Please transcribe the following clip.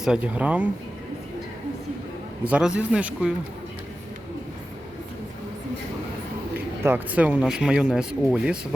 Грам. Зараз зі знижкою. Так, це у нас майонез Оліс.